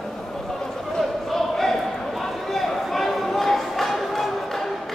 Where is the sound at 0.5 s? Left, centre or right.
Centre.